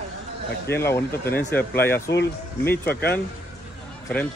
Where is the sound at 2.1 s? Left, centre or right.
Left.